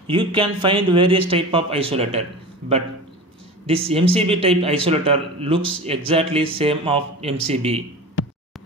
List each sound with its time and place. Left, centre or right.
0.0 s a man's voice: centre
3.6 s a man's voice: centre